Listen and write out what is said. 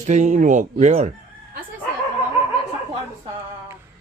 Staying in work where? Asa sila trabaho? Sa kuan sa.